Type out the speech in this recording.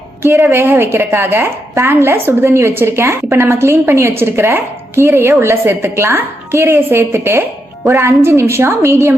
கீரை வேக வைக்கிறதுக்காக பேன்ல சுடுதண்ணி வச்சிருக்கேன். இப்போ நம்ம க்ளீன் பண்ணி வச்சிருக்கிற கீரையை உள்ள சேர்த்துக்கலாம். கீரையை சேர்த்துட்டு ஒரு 5 நிமிஷம் மீடியம்